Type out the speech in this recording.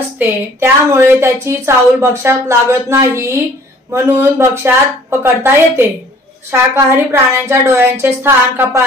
असते, त्यामुळे त्याची चाहूल भक्ष्यात लागत नाही, म्हणून भक्ष्यात पकडता येते. शाकाहारी प्राण्यांच्या डोळ्यांचे स्थान कपाळाच्या.